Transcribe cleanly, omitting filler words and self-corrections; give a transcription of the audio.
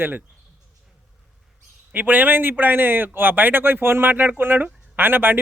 తెలియదు. ఇప్పుడు ఏమైంది? ఇప్పుడు ఆయన బయటకు పోయి ఫోన్ మాట్లాడుకున్నాడు. ఆయన బండి.